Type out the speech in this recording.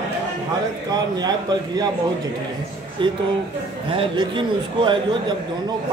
भारत का न्याय प्रक्रिया बहुत जटिल है, ये तो है, लेकिन उसको है जो जब दोनों।